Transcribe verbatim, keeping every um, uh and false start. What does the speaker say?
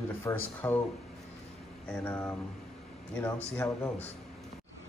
Do the first coat and, um, you know, see how it goes.